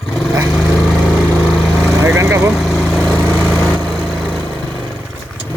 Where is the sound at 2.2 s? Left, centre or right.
Right.